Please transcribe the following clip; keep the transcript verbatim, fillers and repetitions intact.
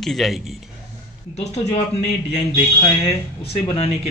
की जाएगी। दोस्तों, जो आपने डिजाइन देखा है उसे बनाने के